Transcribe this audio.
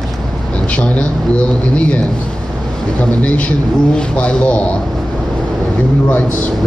Then China will, in the end, become a nation ruled by law, where human rights.